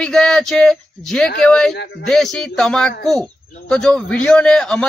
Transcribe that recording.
ગયા છે, જે કહેવાય દેશી તમાકુ. તો જો વિડીયોને અમા.